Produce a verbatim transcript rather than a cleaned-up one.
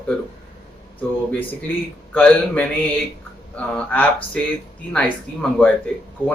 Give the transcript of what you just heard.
हूँ। तो बेसिकली कल मैंने एक ऐप से तीन आइसक्रीम मंगवाए थे। कोन।